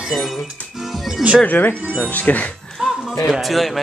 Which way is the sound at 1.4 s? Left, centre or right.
Left.